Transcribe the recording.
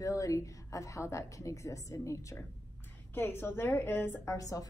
Of how that can exist in nature. Okay, so there is our sulfur.